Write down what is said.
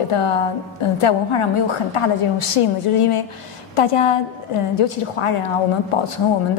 得，在文化上没有很大的这种适应的，就是因为大家，尤其是华人啊，我们保存我们的。